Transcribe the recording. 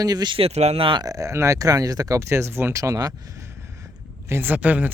Nie wyświetla na ekranie, że taka opcja jest włączona, więc zapewne.